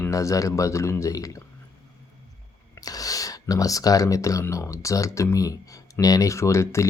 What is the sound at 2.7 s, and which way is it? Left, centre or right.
Speech, left.